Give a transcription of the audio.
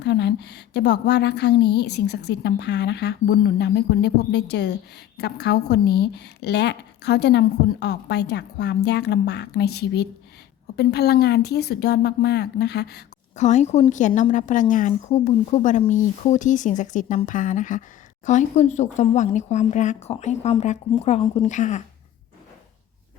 เท่านั้น จะบอกว่ารักครั้งนี้สิ่งศักดิ์สิทธิ์นำพานะคะ บุญหนุนนำให้คุณได้พบได้เจอกับเขาคนนี้ และเขาจะนำคุณออกไปจากความยากลำบากในชีวิต เป็นพลังงานที่สุดยอดมากๆนะคะ ขอให้คุณเขียนน้อมรับพลังงานคู่บุญคู่บารมี คู่ที่สิ่งศักดิ์สิทธิ์นำพานะคะ ขอให้คุณสุขสมหวังในความรัก ขอให้ความรักคุ้มครองคุณค่ะ